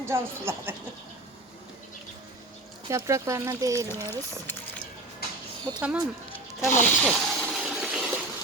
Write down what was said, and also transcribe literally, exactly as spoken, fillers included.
Can suları. Yapraklarına değilmiyoruz. Bu tamam mı? Tamam, çek.